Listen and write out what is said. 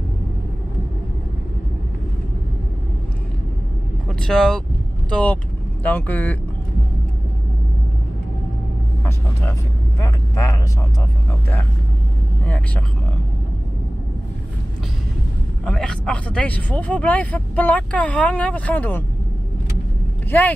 Goed zo. Top. Dank u. Waar is handhaving? Waar is handhaving? Oh, daar. Ja, ik zag hem al. Gaan we echt achter deze Volvo blijven plakken, hangen? Wat gaan we doen? Jij.